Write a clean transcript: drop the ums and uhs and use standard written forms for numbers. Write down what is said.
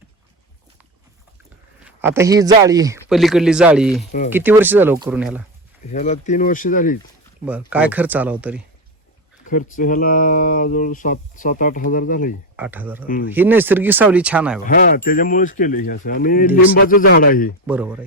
आता ही जाळी, पलीकडली जाळी किती वर्ष झालं हो करून ह्याला? ह्याला 3 वर्ष झाली. बर, काय खर्च आला हो तरी? खर्च ह्याला जवळ 7-8 हजार झाले. 8,000. ही नैसर्गिक सावली छान आहे बा. हा, त्याच्यामुळेच केलं हे असं. आणि लिंबाचं झाड आहे. बरोबर आहे.